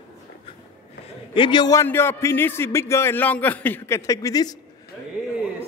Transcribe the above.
If you want your penis bigger and longer, you can take with this. Yes.